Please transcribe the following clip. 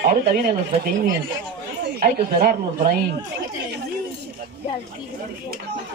Ahorita vienen los pequeñines. Hay que esperarlos por ahí.